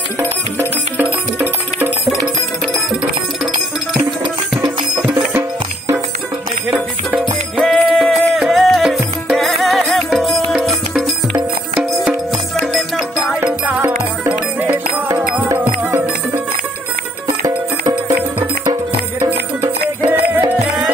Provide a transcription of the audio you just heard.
মেঘের বিদ্যুৎ মেঘে কেমন লুকালে না পাই তার অন্বেষণ। মেঘের বিদ্যুৎ মেঘে।